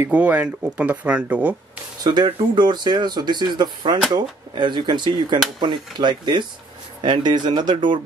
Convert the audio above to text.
We go and open the front door. So there are two doors here. So this is the front door. As you can see, you can open it like this, and there is another door.